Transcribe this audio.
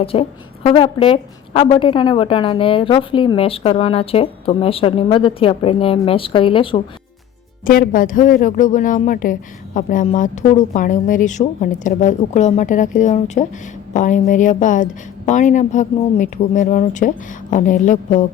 છે. હવે આપણે આ બટેટાને વટાણાને રફલી મેશ કરવાના છે, તો મેશરની મદદથી આપણે એને મેશ કરી લેશું. ત્યારબાદ હવે રગડો બનાવવા માટે આપણે આમાં થોડું પાણી ઉમેરીશું અને ત્યારબાદ ઉકળવા માટે રાખી દેવાનું છે. પાણી ઉમેર્યા બાદ પાણીના ભાગનું મીઠું ઉમેરવાનું છે અને લગભગ